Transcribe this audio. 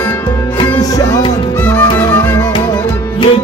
کُشاد تھاو۔